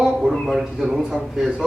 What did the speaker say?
오른발을 디뎌 놓은 상태에서.